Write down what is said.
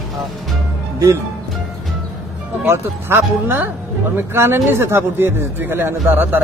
Deal. অত থাপুর না, আমি কানের নিচে থাপুর দিয়ে দিয়েছি, তুই খালি এখানে দাঁড়া দাঁড়া।